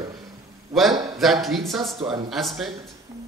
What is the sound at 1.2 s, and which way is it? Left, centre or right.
A man's voice, centre.